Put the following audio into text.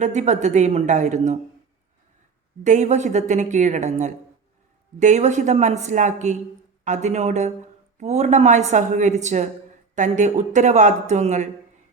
പ്രതിബദ്ധതയുമുണ്ടായിരുന്നു. ദൈവഹിതത്തിന് കീഴടങ്ങൽ. ദൈവഹിതം മനസ്സിലാക്കി അതിനോട് പൂർണ്ണമായി സഹകരിച്ച് തന്റെ ഉത്തരവാദിത്വങ്ങൾ.